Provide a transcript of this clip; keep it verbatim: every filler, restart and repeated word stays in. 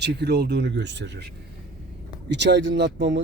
Çekili olduğunu gösterir. İç aydınlatmamız.